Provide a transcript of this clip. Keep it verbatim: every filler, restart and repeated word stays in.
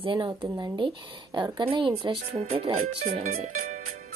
Design అవుతుందండి. ఎవరికైనా interest ఉంటే ట్రై చేయండి.